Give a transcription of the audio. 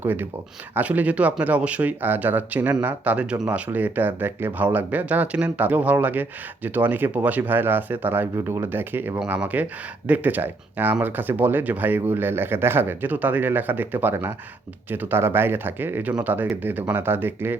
করে দেবো। আসলে যেহেতু আপনারা অবশ্যই যারা চেনেন না তাদের জন্য আসলে এটা দেখলে ভালো লাগবে, যারা চেনেন তাদেরও ভালো লাগে। যেহেতু অনেকে প্রবাসী ভাইরা আছে তারা এই ভিডিওগুলো দেখে এবং আমাকে দেখতে চায়, আমার কাছে বলে যে ভাই এগুলো এলাকা দেখাবে, যেহেতু তাদের এলাকা দেখতে পারে না, যেহেতু তারা বাইরে থাকে, এই জন্য তাদের মানে তারা দেখলে।